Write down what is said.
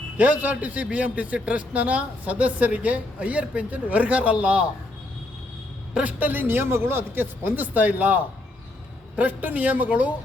KSRTC BMTC ಟ್ರಸ್ಟ್ನ ಸದಸ್ಯರಿಗೆ higher pension ಅರ್ಹರಲ್ಲ. ಟ್ರಸ್ಟಲ್ಲಿ ನಿಯಮಗಳು ಅದಕ್ಕೆ ಸ್ಪಂದಿಸ್ತಾ ಇಲ್ಲ. ಟ್ರಸ್ಟ್ ನಿಯಮಗಳು.